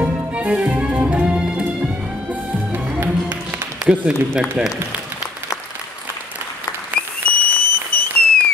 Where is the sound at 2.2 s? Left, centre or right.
Right.